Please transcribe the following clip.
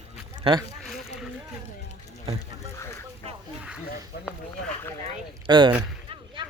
ฮะ เออ